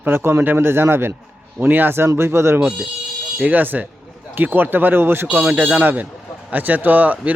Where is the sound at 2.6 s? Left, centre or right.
Centre.